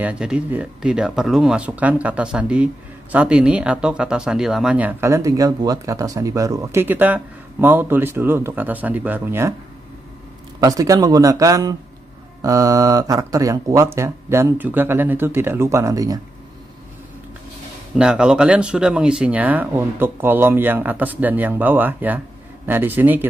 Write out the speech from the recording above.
Ya. Jadi tidak perlu memasukkan kata sandi saat ini atau kata sandi lamanya. Kalian tinggal buat kata sandi baru. Oke, kita mau tulis dulu untuk kata sandi barunya. Pastikan menggunakan karakter yang kuat ya, dan juga kalian itu tidak lupa nantinya. Nah, kalau kalian sudah mengisinya untuk kolom yang atas dan yang bawah ya. Nah, di sini